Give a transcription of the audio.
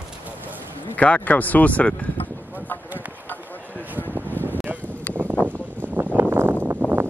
Kakav susret!